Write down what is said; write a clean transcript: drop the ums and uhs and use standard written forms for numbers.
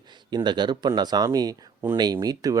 இந்த கருப்பண்ணசாமி உன்னை மீட்டு.